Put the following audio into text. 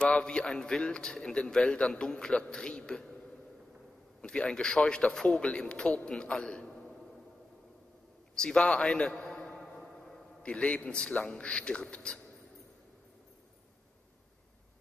War wie ein Wild in den Wäldern dunkler Triebe und wie ein gescheuchter Vogel im toten All. Sie war eine, die lebenslang stirbt.